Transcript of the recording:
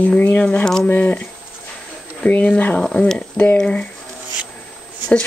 Green on the helmet. Green in the helmet there. That's